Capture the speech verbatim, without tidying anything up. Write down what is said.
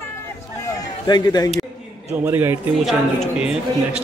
Thank you thank you. जो हमारे guide थे वो चेंज हो चुके हैं। नेक्स्ट।